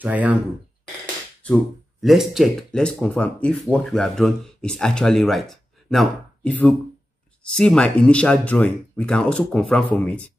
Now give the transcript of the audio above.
Triangle. So let's check, let's confirm if what we have drawn is actually right. Now, if you see my initial drawing, we can also confirm from it.